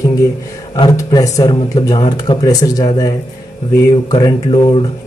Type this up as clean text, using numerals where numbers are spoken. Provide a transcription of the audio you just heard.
देखेंगे, earth pressure मतलब जहाँ अर्थ का प्रेशर ज़्यादा है, wave, current load,